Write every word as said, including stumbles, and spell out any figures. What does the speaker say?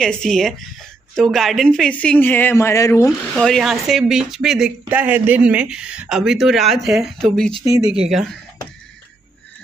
कैसी है। तो गार्डन फेसिंग है हमारा रूम और यहाँ से बीच भी दिखता है दिन में। अभी तो रात है तो बीच नहीं दिखेगा।